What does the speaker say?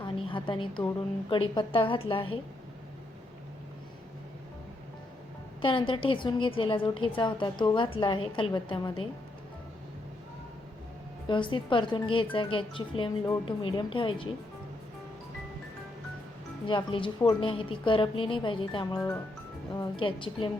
आणि हाताने तोडून कढीपत्ता घातला आहे. त्यानंतर ठेचून घेतलेला जो ठेचा होता तो घातला आहे खलबत्त्यामध्ये. व्यवस्थित परतून घ्यायचा. गॅसची flame low to medium ठेवायची, म्हणजे आपली जी फोडणी आहे ती करपली नाही पाहिजे, त्यामुळं गॅसची फ्लेम.